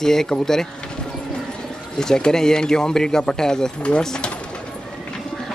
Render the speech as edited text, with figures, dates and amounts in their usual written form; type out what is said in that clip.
ये एक कबूतर है, ये चेक करें, ये इनकी होम ब्रीड का पट्टा है व्यूअर्स।